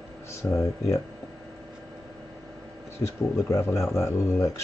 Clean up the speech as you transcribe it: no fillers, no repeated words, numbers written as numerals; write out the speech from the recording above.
So yeah, just brought the gravel out that little extra.